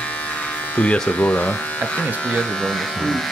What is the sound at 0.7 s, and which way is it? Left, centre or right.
Speech, left.